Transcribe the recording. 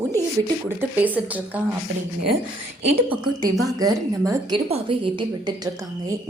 உன்னைய விட்டு கொடுத்து பேசிட்டு இருக்கான் அப்படின்னு இந்த பக்கம் திவாகர் நம்ம கிருபாவை எட்டி விட்டுட்டு இருக்காங்க.